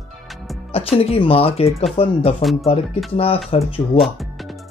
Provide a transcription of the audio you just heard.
अच्छन की माँ के कफन दफन पर कितना खर्च हुआ?